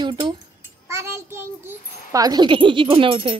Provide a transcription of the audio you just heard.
YouTube पागल कहीं की। पागल कहीं की कोने होते।